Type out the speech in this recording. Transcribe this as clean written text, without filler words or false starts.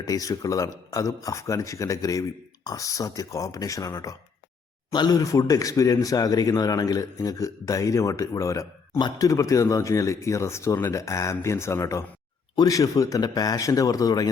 ടേസ്റ്റൊക്കെ ഉള്ളതാണ്. അതും അഫ്ഗാനി ചിക്കന്റെ ഗ്രേവി അസാധ്യ കോമ്പിനേഷനാണ് കേട്ടോ. നല്ലൊരു ഫുഡ് എക്സ്പീരിയൻസ് ആഗ്രഹിക്കുന്നവരാണെങ്കിൽ നിങ്ങൾക്ക് ധൈര്യമായിട്ട് ഇവിടെ വരാം. മറ്റൊരു പ്രത്യേകത എന്താണെന്ന് വെച്ച് കഴിഞ്ഞാൽ ഈ റെസ്റ്റോറൻറ്റിന്റെ ആംബിയൻസ് ആണ് കേട്ടോ. ഒരു ഷെഫ് തന്റെ പാഷന്റെ പുറത്ത് തുടങ്ങിയ.